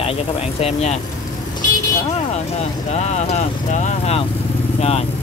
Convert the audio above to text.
Chạy cho các bạn xem nha. Đó đó đó không. Rồi.